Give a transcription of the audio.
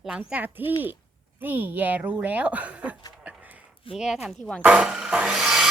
หลังจากที่นี่แย่รูแล้ว นี่ก็จะทำที่วางแก้ว